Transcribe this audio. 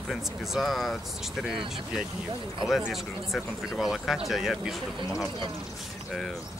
В принципі, за 4 чи 5 днів. Але я ж кажу, це контролювала Катя, я більше допомагав там.